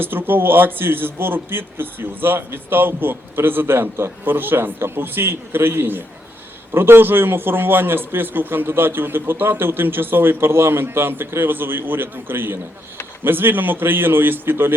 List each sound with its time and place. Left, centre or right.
0.0 s a man's voice: right
4.3 s a man's voice: right